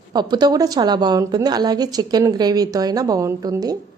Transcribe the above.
పప్పుతో కూడా చాలా బాగుంటుంది. అలాగే చికెన్ గ్రేవీతో అయినా బాగుంటుంది.